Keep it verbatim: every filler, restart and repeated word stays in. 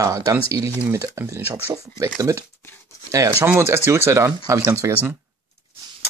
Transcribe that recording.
Ja, ganz edel hier mit ein bisschen Schaumstoff. Weg damit. Naja, schauen wir uns erst die Rückseite an. Habe ich ganz vergessen.